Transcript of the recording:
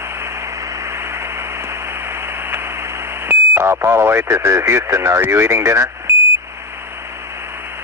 Apollo 8, this is Houston. Are you eating dinner?